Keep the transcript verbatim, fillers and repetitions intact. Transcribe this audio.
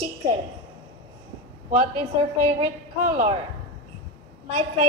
Chicken. What is your favorite color? My favorite.